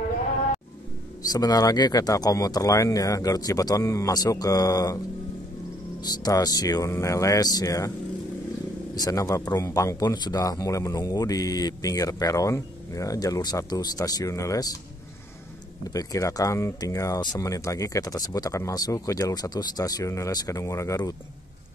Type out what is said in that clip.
Sebentar lagi kereta Commuter Line ya, Garut Cibeton masuk ke stasiun Leles ya. Di sana para penumpang pun sudah mulai menunggu di pinggir peron ya, jalur 1 stasiun Leles. Diperkirakan tinggal semenit lagi kereta tersebut akan masuk ke jalur 1 stasiun Leles Kadungora Garut.